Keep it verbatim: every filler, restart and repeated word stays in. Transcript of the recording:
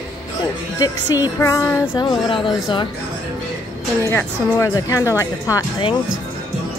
Dixie Prize. I don't know what all those are. Then you got some more of the kind of like the pot things.